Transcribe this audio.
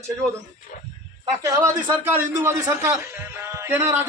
છે. જુઓ તમે, આ કહેવાતી સરકાર, હિન્દુવાદી સરકાર, તેના.